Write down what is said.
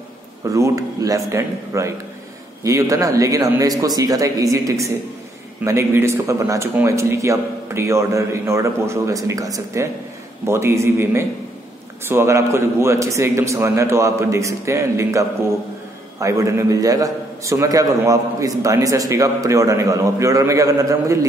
Root left and right, यही होता है ना। लेकिन हमने इसको सीखा था एक इजी ट्रिक से। मैंने एक वीडियो इसके ऊपर बना चुका हूँ एक्चुअली कि आप pre order in order post को कैसे निकाल सकते हैं बहुत ही ईजी वे में। सो अगर आपको वो अच्छे से एकदम समझना है तो आप देख सकते हैं, लिंक आपको आई बटन में मिल जाएगा। सो मैं क्या करूँगा, आप इस binary search tree का प्री ऑर्डर निकालूंगा। प्री ऑर्डर में क्या करना था, मुझे।